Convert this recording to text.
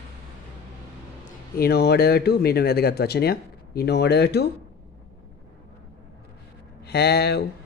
In order to, මෙන්න වැදගත් වචනයක්, in order to have.